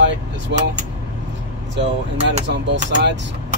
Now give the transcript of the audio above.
Light as well. So, and that is on both sides.